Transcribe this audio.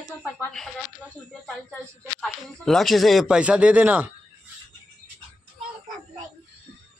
50-50, 50-50 रुपया, 40-40 रुपया खाते नहीं। लक्ष्य से पैसा दे देना।